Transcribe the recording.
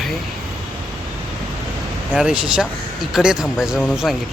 आहे. ह्या रेषेच्या इकडे थांबायचं म्हणून सांगितलं.